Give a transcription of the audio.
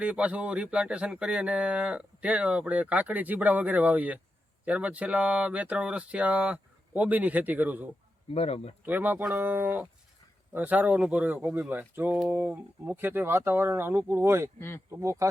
પાછું રિપ્લાન્ટેશન કરી અને તે આપણે કાકડી, ચીબડા વગેરે વાવીએ. ત્યારબાદ છેલ્લા 2-3 વર્ષથી આ કોબીની ખેતી કરું છું. તો એમાં પણ સારો અનુભવ રહ્યો કોબીમાં. જો મુખ્યત્વે વાતાવરણ અનુકૂળ હોય તો બહુ ખાસ.